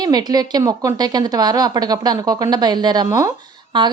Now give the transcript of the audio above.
మెట్లు ఎక్కే మొక్కు ఉంటే కిందటి వారం అప్పటికప్పుడు అనుకోకుండా బయలుదేరాము.